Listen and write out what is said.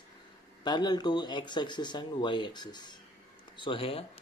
parallel to x-axis and y-axis. So here